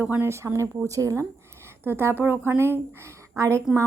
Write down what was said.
দোকানের সামনে পৌঁছে গেলাম। তো তারপর ওখানে আরেক মা।